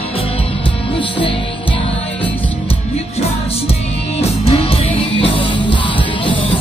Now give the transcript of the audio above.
Mistake eyes, you cross me, you realize.